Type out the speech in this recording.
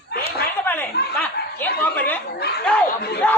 ஏய் மருதபாலு, வா. ஏன் கோபப்படுற?